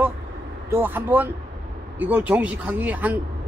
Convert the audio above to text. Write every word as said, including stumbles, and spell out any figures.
또 한번 이걸 정식하기 한.